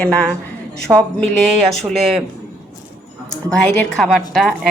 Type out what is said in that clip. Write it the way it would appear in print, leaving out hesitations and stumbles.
না, সব মিলিয়েই আসলে বাইরের খাবারটা।